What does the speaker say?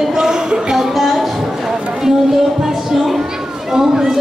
Partage notre passion en.